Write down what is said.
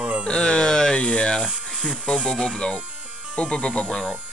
Yeah.